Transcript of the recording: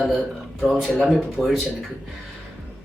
அந்த ப்ராப்ளம்ஸ் எல்லாமே இப்போ போயிடுச்சு எனக்கு.